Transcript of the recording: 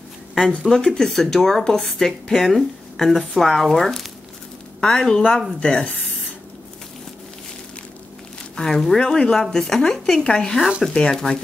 And look at this adorable stick pin and the flower. I love this. I really love this. And I think I have a bag like